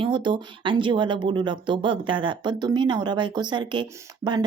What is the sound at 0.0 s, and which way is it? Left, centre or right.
Speech, centre.